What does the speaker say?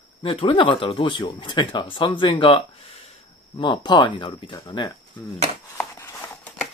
ね、取れなかったらどうしようみたいな、3000円が、まあ、パーになるみたいなね。うん。